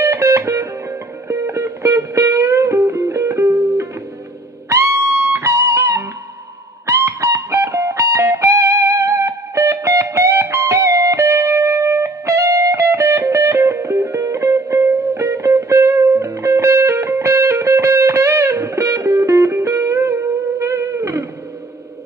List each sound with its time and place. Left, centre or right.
0.0 s music: right